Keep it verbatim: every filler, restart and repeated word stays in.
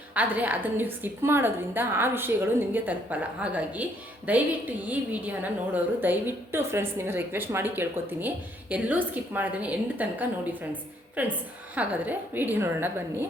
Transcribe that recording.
ಆದರೆ ಅದನ್ನು ನೀವು ಸ್ಕಿಪ್ ಮಾಡೋದ್ರಿಂದ ಆ ವಿಷಯಗಳು ನಿಮಗೆ ತಲುಪಲ್ಲ. ಹಾಗಾಗಿ ದಯವಿಟ್ಟು ಈ ವಿಡಿಯೋನ ನೋಡೋರು ದಯವಿಟ್ಟು ಫ್ರೆಂಡ್ಸ್, ನಿಮಗೆ ರಿಕ್ವೆಸ್ಟ್ ಮಾಡಿ ಕೇಳ್ಕೊತೀನಿ, ಎಲ್ಲೂ ಸ್ಕಿಪ್ ಮಾಡದೇ ಎಂಡ್ ತನಕ ನೋಡಿ ಫ್ರೆಂಡ್ಸ್. ಫ್ರೆಂಡ್ಸ್, ಹಾಗಾದರೆ ವಿಡಿಯೋ ನೋಡೋಣ ಬನ್ನಿ.